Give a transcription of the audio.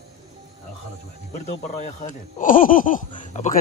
خرج واحد البرده وبرا يا خالد. اوه.